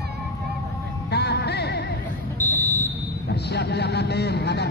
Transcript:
Kate bersiap ya Kate menghadapi.